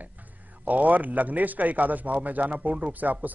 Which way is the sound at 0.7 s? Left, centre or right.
Right.